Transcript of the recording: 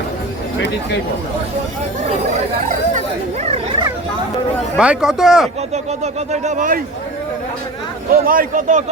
ভাই কত? কত কত কত এটা ভাই? ও ভাই কত?